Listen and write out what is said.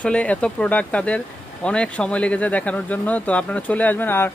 আসলে এত প্রোডাক্ট তাদের অনেক সময় লেগে যায় দেখানোর জন্য। তো আপনারা চলে আসবেন। আর